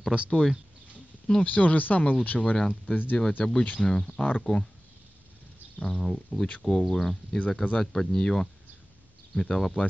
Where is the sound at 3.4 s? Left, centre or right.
Centre.